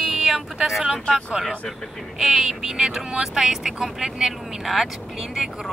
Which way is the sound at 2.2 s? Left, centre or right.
Centre.